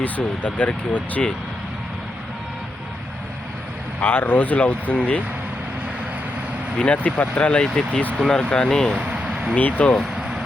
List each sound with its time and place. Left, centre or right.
0.0 s speech: left
4.0 s speech: left
6.9 s speech: left
7.5 s speech: centre
9.0 s vehicle: right
9.6 s speech: left